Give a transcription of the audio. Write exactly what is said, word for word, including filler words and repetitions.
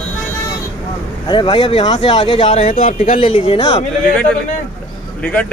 अरे भाई अब यहाँ से आगे जा रहे हैं तो आप टिकट ले लीजिए ना।